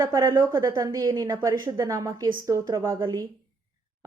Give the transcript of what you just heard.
ಪರಲೋಕದ ತಂದೆಯೇ, ನಿನ್ನ ಪರಿಶುದ್ಧ ನಾಮಕ್ಕೆ ಸ್ತೋತ್ರವಾಗಲಿ.